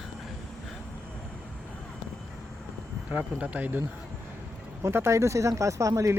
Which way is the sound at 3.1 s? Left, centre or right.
Centre.